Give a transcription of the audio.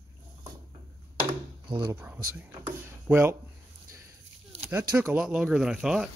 A little promising. Well, that took a lot longer than I thought.